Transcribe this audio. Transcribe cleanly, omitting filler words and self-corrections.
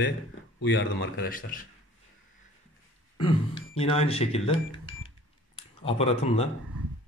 Uyardım arkadaşlar. Yine aynı şekilde aparatımla.